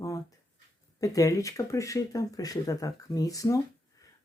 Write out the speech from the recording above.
От. Петелечка пришита, пришита так міцно.